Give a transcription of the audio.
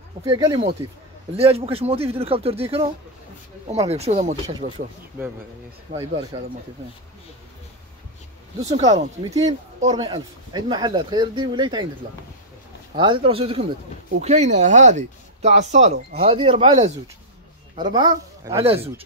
وفيها كاع les motifs. اللي يعجبك كاش motif يدير capture d'écran ومرحبا بك. شوف هذا motif شباب، شوف. شباب هذا. الله يبارك، هذا motif 240، 240 الف، عند محلات خير الدين، ولاية عين دفله. هذه 300 كملت. وكاينه هذه تاع الصالون، هذه 4 على 2، 4 على 2.